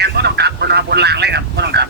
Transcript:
บ่ต้องกลับ เพิ่นว่าบนล่างเลยครับ บ่ต้องกลับ